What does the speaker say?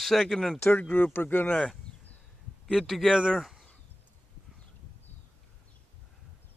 Second and third group are going to get together.